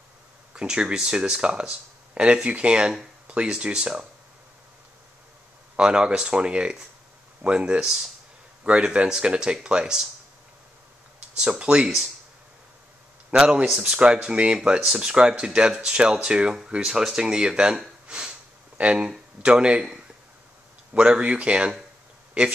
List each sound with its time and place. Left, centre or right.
0.6 s speech: centre
5.8 s speech: centre
8.6 s speech: centre
11.3 s speech: centre
13.3 s speech: centre